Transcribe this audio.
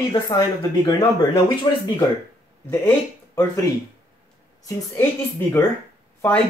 The sign of the bigger number. Now, which one is bigger? The 8 or 3? Since 8 is bigger, 5